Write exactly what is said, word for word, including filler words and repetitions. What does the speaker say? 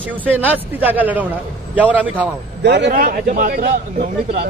शिवसेनाच ती जागा लढवणार यावर आम्ही ठाम आहोत. मात्र मात्र नवनीत राणा.